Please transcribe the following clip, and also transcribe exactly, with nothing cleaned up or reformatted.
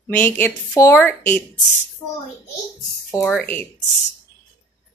Make it four eighths. Four eighths. four eighths.